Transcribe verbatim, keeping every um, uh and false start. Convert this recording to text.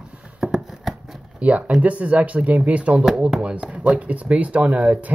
Yeah, and this is actually a game based on the old ones. Like, it's based on a